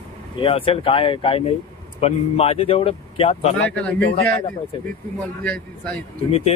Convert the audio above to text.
ते असेल काय आहे, काय नाही, पण माझे जेवढं गॅस भरला तुम्ही ऐका ना, मी जे आहे तेवढा कायला पैसे मी तुम्हाला जे आहे ते सांगितलं. तुम्ही ते.